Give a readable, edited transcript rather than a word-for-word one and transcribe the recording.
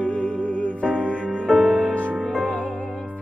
Living as.